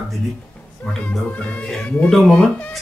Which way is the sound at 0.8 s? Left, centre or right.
Centre.